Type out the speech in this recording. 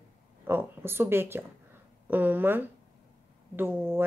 Ó, vou subir aqui, ó. Uma, duas.